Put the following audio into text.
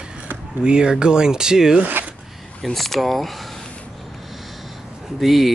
We are going to install the